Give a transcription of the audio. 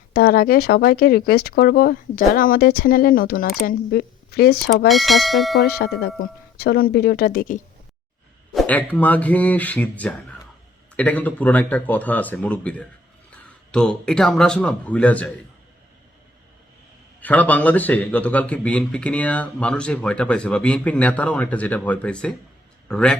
তার আগে সবাইকে রিকোয়েস্ট করব, যারা আমাদের চ্যানেলে নতুন আছেন প্লিজ সবাই সাবস্ক্রাইব করে সাথে থাকুন। চলুন ভিডিওটা দেখি। এক মাঘে শীত যায় না, এটা কিন্তু পুরোনো একটা কথা আছে মুরব্বীদের। তো এটা আমরা আসলে ভুলা যাই। সারা বাংলাদেশে গতকালকে বিএনপিকে নিয়ে মানুষ যে ভয়টা পাইছে, বা বিএনপির নেতারা অনেকটা যেটা ভয় পাইছে, র্যাক।